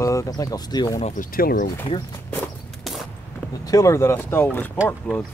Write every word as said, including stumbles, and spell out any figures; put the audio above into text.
I think I'll steal one off his tiller over here. The tiller that I stole this spark plug.